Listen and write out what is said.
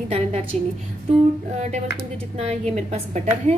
दानेदार चीनी। 2 टेबलस्पून के जितना ये मेरे पास बटर है।